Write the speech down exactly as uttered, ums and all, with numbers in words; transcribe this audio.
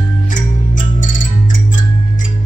(no speech)